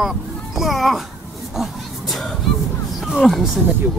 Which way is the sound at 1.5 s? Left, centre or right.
Centre.